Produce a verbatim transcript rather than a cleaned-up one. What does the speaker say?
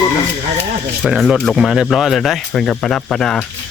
เพิ่นเอารถลงมาเรียบร้อยแล้วได้เพิ่นก็ประดับประดา